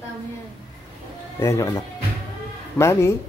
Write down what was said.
Ayan yung anak. Mami?